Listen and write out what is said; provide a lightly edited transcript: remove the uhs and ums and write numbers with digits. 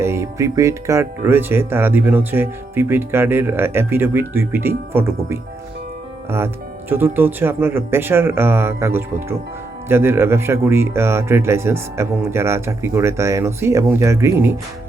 এই prepaid card রয়েছে তারা দিবেন হচ্ছে প্রিপেড কার্ডের অ্যাফিডেভিট 2 পিটি ফটোকপি। আর চতুর্থ হচ্ছে আপনার পেশার কাগজপত্র, যাদের ব্যবসা করি ট্রেড লাইসেন্স, এবং যারা চাকরি করে তারা এনওসি, এবং যারা গৃহিণী।